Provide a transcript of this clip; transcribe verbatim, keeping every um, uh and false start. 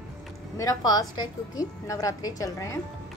मेरा फास्ट है क्योंकि नवरात्रि चल रहे हैं।